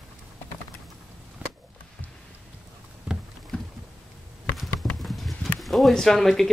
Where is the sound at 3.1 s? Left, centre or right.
Centre.